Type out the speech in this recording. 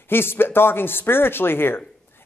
He's talking spiritually here.